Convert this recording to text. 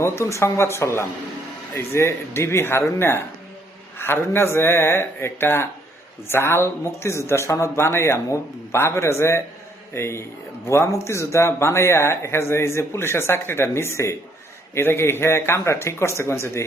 নতুন সংবাদ শুনলাম, এই যে ডিবি হারুন্না যে একটা জাল মুক্তিযোদ্ধা সনদ বানাইয়া বাপেরে যে এই ভুয়া মুক্তিযোদ্ধা বানাইয়া হে যে এই যে পুলিশের চাকরিটা নিচ্ছে, এটা কি হে কামটা ঠিক করছে কোন?